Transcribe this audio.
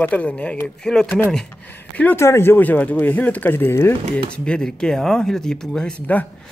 떨어졌네요. 이게 휠너트는 휠너트 하나 잊어버리셔가지고 휠너트까지 내일 준비해 드릴게요. 휠너트 이쁜 거 하겠습니다.